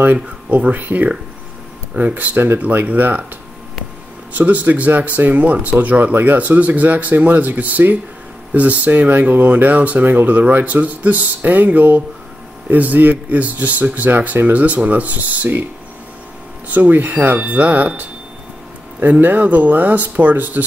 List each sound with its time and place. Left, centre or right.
0.0 s speech: right
4.3 s speech: right
16.6 s speech: right